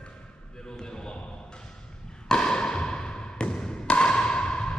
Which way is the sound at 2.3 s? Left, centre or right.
Centre.